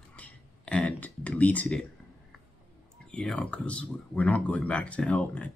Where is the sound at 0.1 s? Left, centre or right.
Centre.